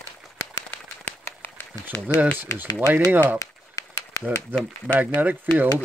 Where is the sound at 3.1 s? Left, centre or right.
Right.